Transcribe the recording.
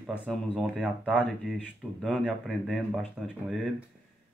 Passamos ontem à tarde aqui estudando e aprendendo bastante com ele.